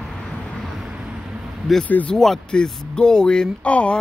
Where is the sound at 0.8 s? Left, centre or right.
Centre.